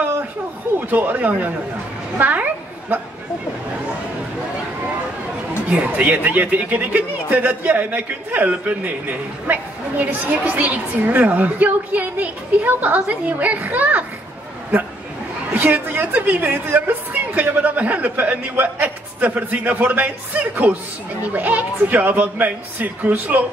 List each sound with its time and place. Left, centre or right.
0.7 s a man's voice: right
2.1 s a sound: right
5.9 s a man's voice: right
15.5 s a man's voice: right